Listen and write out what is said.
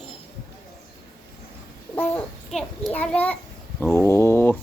มันเก็บเยอะ โอ้